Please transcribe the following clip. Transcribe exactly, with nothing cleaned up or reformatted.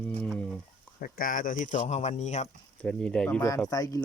ม ปากกาตัวที่สองของวันนี้ครับ ตัวนี้ได้ ประมาณ อยู่ด้วยครับ ไซส์กิโล